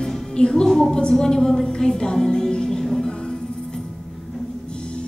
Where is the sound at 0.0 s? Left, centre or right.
Centre.